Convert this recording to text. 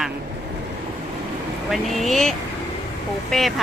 วันนี้ ปูเป้พา